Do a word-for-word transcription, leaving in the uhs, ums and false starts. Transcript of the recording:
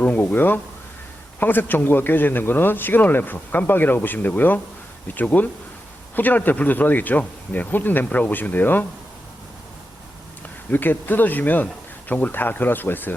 들어온 거고요. 황색 전구가 껴져 있는 거는 시그널 램프, 깜빡이라고 보시면 되고요. 이쪽은 후진할 때 불도 들어와야 되겠죠. 네, 후진 램프라고 보시면 돼요. 이렇게 뜯어주면 전구를 다 교환할 수가 있어요.